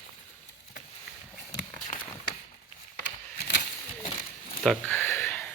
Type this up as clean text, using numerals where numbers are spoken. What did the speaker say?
Так.